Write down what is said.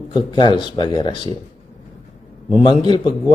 Kekal sebagai rahsia. Memanggil peguam.